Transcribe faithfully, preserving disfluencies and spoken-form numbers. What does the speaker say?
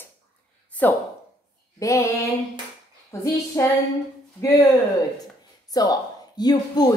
So, bend, position, good. So you put